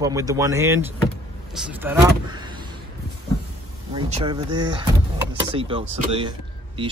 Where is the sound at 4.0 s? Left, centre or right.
Centre.